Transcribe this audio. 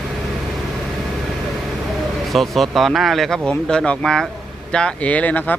สดๆต่อหน้าเลยครับผมเดินออกมาจ้าเอเลยนะครับ